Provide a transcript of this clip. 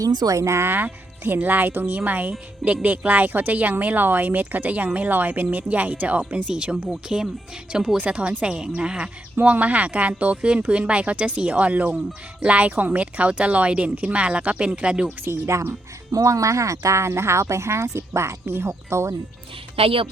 ยิ่งสวยนะ เห็นลายตรงนี้ไหม เด็กๆลายเขาจะยังไม่ลอย เม็ดเขาจะยังไม่ลอยเป็นเม็ดใหญ่จะออกเป็นสีชมพูเข้ม ชมพูสะท้อนแสงนะคะ ม่วงมหาการโตขึ้นพื้นใบเขาจะสีอ่อนลง ลายของเม็ดเขาจะลอยเด่นขึ้นมา แล้วก็เป็นกระดูกสีดำม่วงมหาการนะคะเอาไป 50 บาทมี 6 ต้น ขยับ